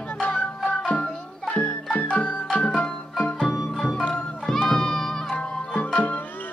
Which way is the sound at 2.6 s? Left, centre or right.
Left.